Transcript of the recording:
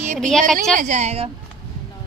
रिया कच्छप। जाएगा।